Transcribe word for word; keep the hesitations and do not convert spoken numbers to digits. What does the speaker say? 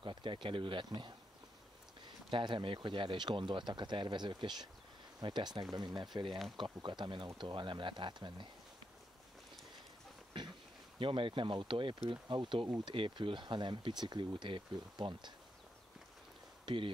Kell kerülgetni. Tehát reméljük, hogy erre is gondoltak a tervezők, és majd tesznek be mindenféle ilyen kapukat, amin autóval nem lehet átmenni. Jó, mert itt nem autó épül, autóút épül, hanem bicikliút épül. Pont. Period.